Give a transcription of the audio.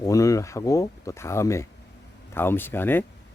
오늘 하고 또 다음 시간에.